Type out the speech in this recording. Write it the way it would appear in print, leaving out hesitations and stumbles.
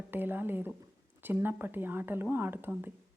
పట్టేలా లేదు. చిన్నప్పటి ఆటలు ఆడుతోంది.